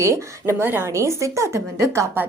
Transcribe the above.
நம்ம ராணி சித்தார்த்தை வந்து காப்பாத்து.